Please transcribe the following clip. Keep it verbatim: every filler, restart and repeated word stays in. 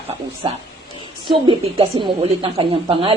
Kausap. So, bibigkasin mo ulit ang kanyang pangalan.